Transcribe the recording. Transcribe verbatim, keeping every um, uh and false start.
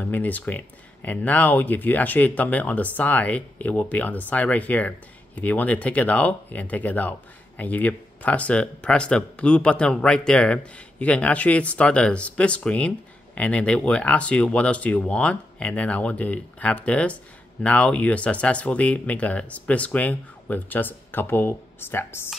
Mini screen. And now if you actually dump it on the side, it will be on the side right here. If you want to take it out, you can take it out. And if you press the, press the blue button right there, you can actually start the split screen, and then they will ask you what else do you want, and then I want to have this. Now you successfully make a split screen with just a couple steps.